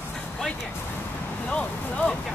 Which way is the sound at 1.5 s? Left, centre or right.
Centre.